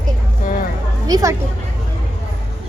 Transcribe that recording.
V40.